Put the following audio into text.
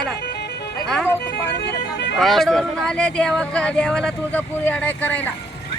काय असतं? आले देवाला तुळजापूर अडाय करायला.